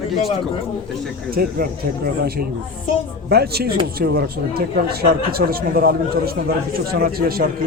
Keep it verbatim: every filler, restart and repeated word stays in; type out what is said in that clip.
Geçtik o konuyu. Teşekkür ederim. Tekrar tekrardan şey gibi. Son Ben şey, şey olarak sorayım. Tekrar şarkı çalışmaları, albüm çalışmaları, birçok sanatçıya şarkı.